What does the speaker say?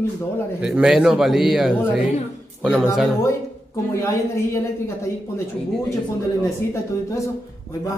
$1,000. Sí, menos valía, sí. Una manzana. Hoy, como ya hay energía eléctrica, hasta ahí pone chubuche, pone la Inesita y todo eso. Hoy vas.